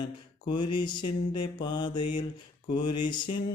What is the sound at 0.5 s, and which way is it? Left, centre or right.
Mantra, centre.